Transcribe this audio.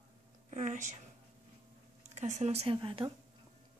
Așa. Ca să nu se vadă.